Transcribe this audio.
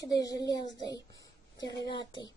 Железный, дерев'яний.